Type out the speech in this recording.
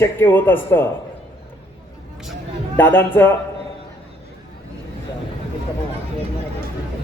शक्य होत असतं. दादांचं.